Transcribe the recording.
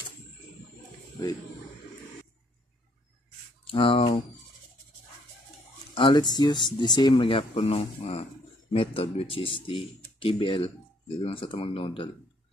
Wait. Let's use the same gyapon, no, method, which is the KVL. Dito lang sa tamag nodal.